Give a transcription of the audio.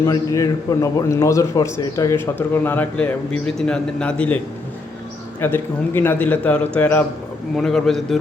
মার্টিনের উপর নজর পড়ছে, এটাকে সতর্ক না রাখলে এবং বিবৃতি না দিলে, এদেরকে হুমকি না দিলে তাহলে তো এরা মনে করবে যে।